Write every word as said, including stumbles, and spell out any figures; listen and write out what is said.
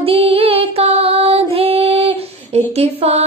দিয়ে কাঁধে। একে।